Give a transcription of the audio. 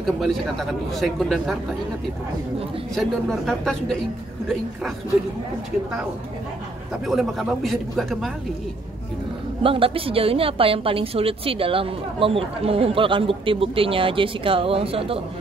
Kembali saya katakan, Sengkon dan Karta, ingat itu. Sengkon dan Karta sudah inkrah, sudah dihukum sekian tahun. Tapi oleh Mahkamah bisa dibuka kembali. Gitu. Bang, tapi sejauh ini apa yang paling sulit sih dalam mengumpulkan bukti-buktinya Jessica Wongso tuh?